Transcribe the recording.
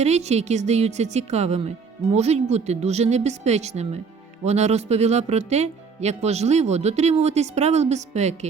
Речі, які здаються цікавими, можуть бути дуже небезпечними. Вона розповіла про те, як важливо дотримуватись правил безпеки.